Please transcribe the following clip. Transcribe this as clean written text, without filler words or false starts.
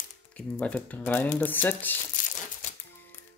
Gehen wir weiter rein in das Set.